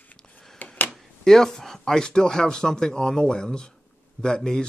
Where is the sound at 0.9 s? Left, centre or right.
Centre.